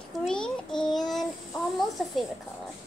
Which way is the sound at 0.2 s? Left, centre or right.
Centre.